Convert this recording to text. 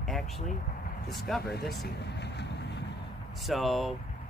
Actually discover this year. So.